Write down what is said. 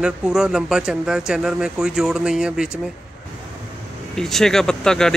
पूरा लंबा चैनर है, चैनर में कोई जोड़ नहीं है बीच में। पीछे का पत्ता गाड़ी।